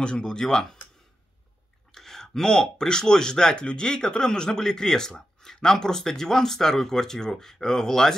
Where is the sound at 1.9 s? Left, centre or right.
Centre.